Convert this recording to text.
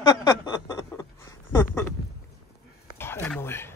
Emily.